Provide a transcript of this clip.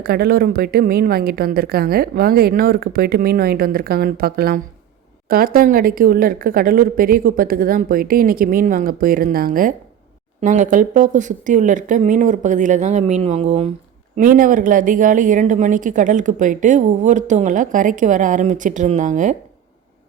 கடலோரம் போயிட்டு மீன் வாங்கிட்டு வந்திருக்காங்க. வாங்க என்ன ஊருக்கு போயிட்டு மீன் வாங்கிட்டு வந்திருக்காங்கன்னு பார்க்கலாம். காத்தாங்கடைக்கு உள்ளே இருக்க கடலூர் பெரிய குப்பத்துக்கு தான் போயிட்டு இன்றைக்கி மீன் வாங்க போயிருந்தாங்க. நாங்கள் கல்பாக்கம் சுற்றி உள்ள இருக்க மீனவர் பகுதியில் தாங்க மீன் வாங்குவோம். மீனவர்கள் அதிகாலை 2 மணிக்கு கடலுக்கு போயிட்டு ஒவ்வொருத்தவங்களாக கரைக்கு வர ஆரம்பிச்சிட்டு இருந்தாங்க.